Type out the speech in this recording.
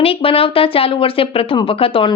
Unique બનાવતા ચાલુ વર્ષે પ્રથમ વખત.